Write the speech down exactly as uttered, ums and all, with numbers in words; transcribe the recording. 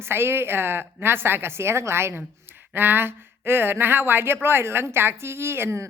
ใส่เอ่อนะสร้างกระแสทั้งหลายน่ะนะเออนะฮะไหว้เรียบร้อยหลังจากที่อีอัน